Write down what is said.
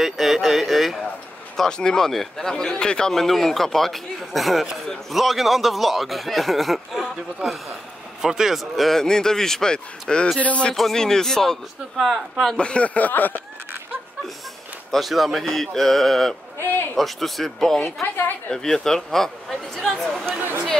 Ej, ej, ej, ej. Tash një mani. Ke kam me nu mu ka pak. Vlogging on the vlog. Fortez, një intervistë shpejt. Si po nini sot? Kështu pa ndritë. Tash kina me hi, është si bank e vjetër, ha? Hajde gjëran se po menoj që.